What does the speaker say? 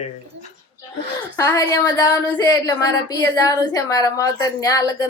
હાહરિયામાં જવાનું છે એટલે મારા પિયર જવાનું છે, મારા માવતર ન્યા લગ્ન.